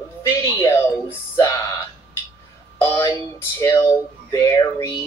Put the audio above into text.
videos. Until very